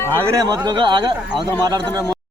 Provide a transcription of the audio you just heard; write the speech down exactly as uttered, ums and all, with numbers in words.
ఆగరే మొత్తుకోక ఆగ అవతల మాట్లాడుతున్నా.